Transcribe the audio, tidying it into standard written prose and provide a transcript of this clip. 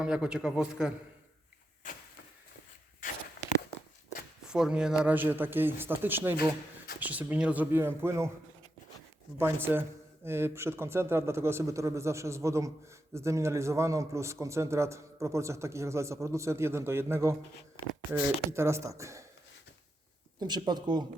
Jako ciekawostkę w formie na razie takiej statycznej, bo jeszcze sobie nie rozrobiłem płynu w bańce przed koncentrat, dlatego sobie to robię zawsze z wodą zdemineralizowaną plus koncentrat w proporcjach takich jak zaleca producent, 1 do 1. I teraz tak, w tym przypadku